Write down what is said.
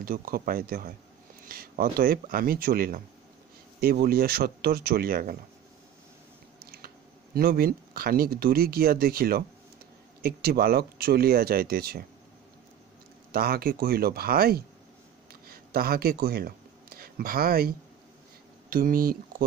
দুঃখ পাইতে হয়, অতএব আমি চলিলাম। এ বলিয়া সত্বর চলিয়া গেল। নবীন খানিক দূরে গিয়া দেখিল, একটি বালক চলিয়া যাইতেছে। তাহাকে কহিল, ভাই, তুমি।